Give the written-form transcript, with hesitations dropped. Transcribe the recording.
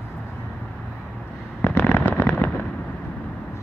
(no speech)